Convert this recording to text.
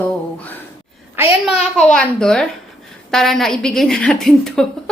Ayan mga ka-wonder. Tara na, ibigay na natin to.